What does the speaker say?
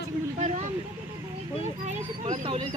परवा आमच्या तिथे एक दिवस आहे अशी.